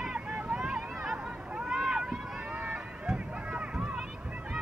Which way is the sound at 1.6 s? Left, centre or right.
Centre.